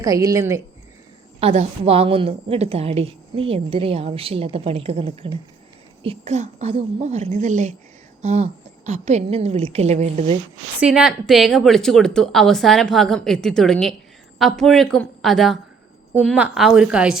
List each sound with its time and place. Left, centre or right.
0.0 s speech: centre
1.4 s a woman's voice: right
10.8 s a woman's voice: centre